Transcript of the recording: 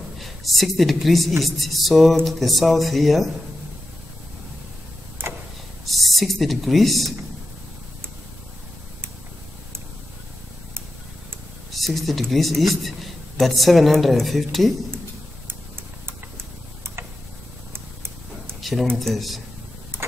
60 degrees east. So to the south here, 60 degrees, 60 degrees east, but 750 kilometers.